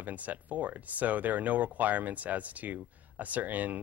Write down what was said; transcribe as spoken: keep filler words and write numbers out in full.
Set forward. So there are no requirements as to a certain